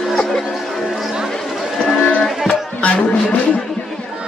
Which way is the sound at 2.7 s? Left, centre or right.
Left.